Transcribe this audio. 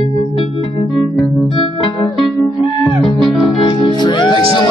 Thanks so much.